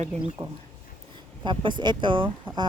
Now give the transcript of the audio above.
Garden ko. Tapos ito,